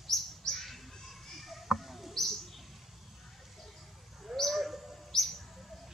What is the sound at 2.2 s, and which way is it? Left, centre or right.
Bird, centre.